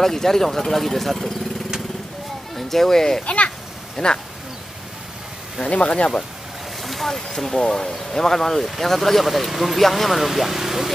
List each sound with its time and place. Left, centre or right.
0.0 s speech: centre
2.5 s speech: centre
3.9 s speech: left
5.7 s speech: left
6.8 s vehicle: centre
7.1 s speech: centre
9.5 s speech: centre